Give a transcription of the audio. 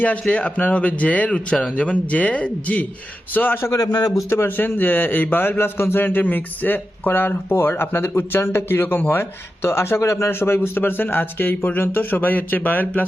আসলে আপনার হবে জে এর উচ্চারণ, যেমন জে, জি। সো আশা করি আপনারা বুঝতে পারছেন যে এই ভাওয়েল প্লাস কনসোনেন্টের মিক্স করার পর আপনাদের উচ্চারণটা কীরকম হয়। তো আশা করি আপনারা সবাই বুঝতে পারছেন। আজকে এই পর্যন্ত। সবাই হচ্ছে ভাওয়েল প্লাস।